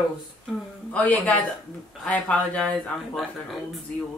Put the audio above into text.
Oh yeah, guys, I apologize. I'm coughing old zeal.